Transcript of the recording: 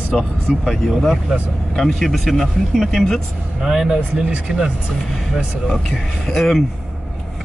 Ist doch super hier, oder? Klasse. Kann ich hier ein bisschen nach hinten mit dem Sitz? Nein, da ist Lillys Kindersitz hinten. Weißt du doch. Okay.